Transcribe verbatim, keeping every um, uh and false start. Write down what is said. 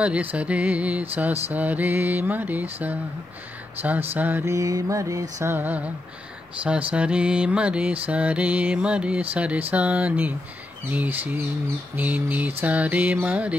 रे सा रे सा सा रे मा रे सा सा सा रे मा रे सा सा सा रे मा रे सा रे मा रे सा रे सा नी नी सी नी नी सा रे मा रे।